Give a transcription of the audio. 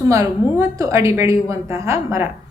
ಸುಮಾರು 30 ಅಡಿ ಬೆಳೆಯುವಂತಹ ಮರ.